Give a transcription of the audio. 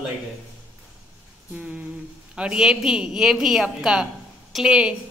Light है। और ये भी आपका क्ले।